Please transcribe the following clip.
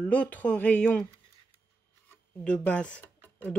L'autre rayon de base.